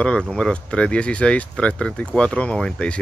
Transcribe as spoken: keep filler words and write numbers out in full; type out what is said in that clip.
Los números tres dieciséis, tres treinta y cuatro, noventa y siete.